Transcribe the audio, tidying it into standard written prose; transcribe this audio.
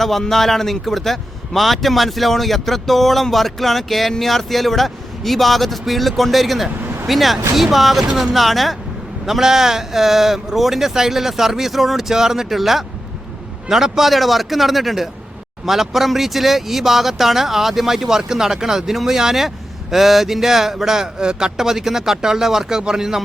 വന്നാലാണ് നിങ്ങൾക്ക് ഇവിടുത്തെ മാറ്റം മനസ്സിലാവണം. എത്രത്തോളം വർക്കിലാണ് KNRCL ഇവിടെ ഈ ഭാഗത്ത് സ്പീഡിൽ കൊണ്ടുവരിക്കുന്നത്. പിന്നെ ഈ ഭാഗത്ത് നിന്നാണ് നമ്മളെ റോഡിന്റെ സൈഡിലുള്ള സർവീസ് റോഡിനോട് ചേർന്നിട്ടുള്ള നടപ്പാതയുടെ വർക്ക് നടന്നിട്ടുണ്ട്. മലപ്പുറം റീച്ചിൽ ഈ ഭാഗത്താണ് ആദ്യമായിട്ട് വർക്ക് നടക്കുന്നത്. ഇതിനു മുമ്പ് ഞാൻ ഇതിന്റെ ഇവിടെ കട്ട പതിക്കുന്ന കട്ടകളുടെ വർക്കൊക്കെ പറഞ്ഞിരുന്നു.